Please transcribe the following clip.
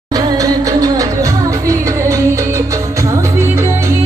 રખ મજ હાફી ગઈ, હાફી ગઈ.